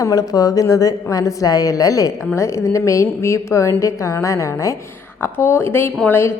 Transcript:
നമ്മൾ പോകുന്നത് മനസ്സിലായല്ലോ അല്ലേ? നമ്മൾ ഇതിന്റെ main view point കാണാനാണ്. അപ്പോൾ ഇത് ഈ മുളയിൽ.